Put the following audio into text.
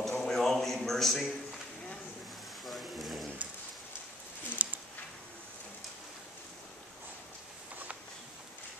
Don't we all need mercy?